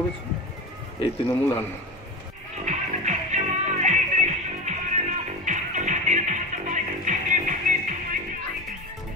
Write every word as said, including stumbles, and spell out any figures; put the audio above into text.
করেছি, এই তৃণমূল আর না।